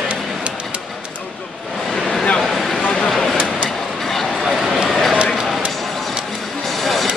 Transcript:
No.